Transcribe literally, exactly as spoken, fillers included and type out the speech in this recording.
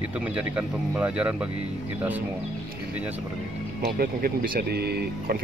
Itu menjadikan pembelajaran bagi kita semua. Intinya seperti itu. Bang Fred mungkin bisa dikonfirmasi.